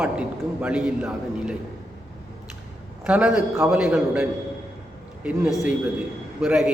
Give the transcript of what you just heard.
சாப்பாட்டிற்கும் வழியில்லாத நிலை. தனது கவலைகளுடன் என்ன செய்வது? விறகை.